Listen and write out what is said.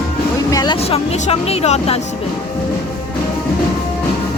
ওই মেলার সঙ্গে সঙ্গেই রথ আসবে।